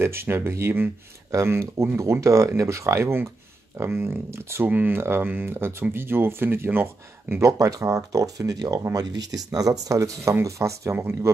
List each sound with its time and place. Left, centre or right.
0.0 s speech: right
4.6 s speech: right